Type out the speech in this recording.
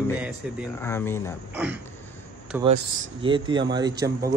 में ऐसे दिन। आमीन आमीन। तो बस ये थी हमारी चंपा।